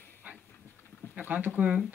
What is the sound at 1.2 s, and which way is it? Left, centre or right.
Speech, right.